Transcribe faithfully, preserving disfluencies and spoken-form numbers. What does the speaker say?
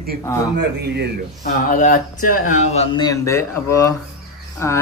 അറിയില്ലല്ലോ. ആ, അത് അച്ഛൻ വന്നിട്ടുണ്ട്. അപ്പോ.